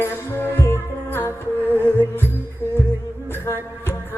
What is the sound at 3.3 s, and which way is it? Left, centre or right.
Music, left.